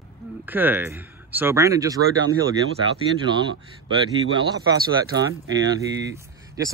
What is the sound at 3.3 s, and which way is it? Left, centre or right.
Speech, centre.